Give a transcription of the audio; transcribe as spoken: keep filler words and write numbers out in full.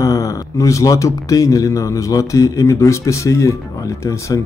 no slot Optane, ali no, no slot M dois P C I E. Olha, tem essa.